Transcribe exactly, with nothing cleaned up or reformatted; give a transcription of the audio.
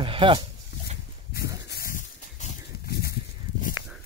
Ha.